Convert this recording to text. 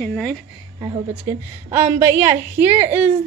9. I hope it's good. But yeah, here is